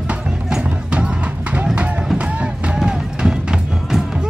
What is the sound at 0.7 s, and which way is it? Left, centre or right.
Music, right.